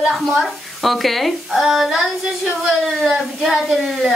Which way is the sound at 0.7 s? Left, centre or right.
Centre.